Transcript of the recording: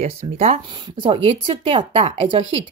였습니다. 그래서 예측되었다. as a hit.